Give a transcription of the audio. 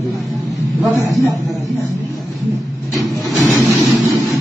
Va, la gallina, la gallina, la gallina.